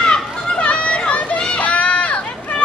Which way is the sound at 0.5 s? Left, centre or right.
Left.